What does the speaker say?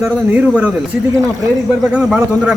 ನೀರು ಬರೋದಿಲ್ಲ. ಸಿಟಿಗೆ ನಾವು ಪ್ರೇರಿಗೆ ಬರ್ಬೇಕಂದ್ರೆ ಭಾಳ ತೊಂದರೆ.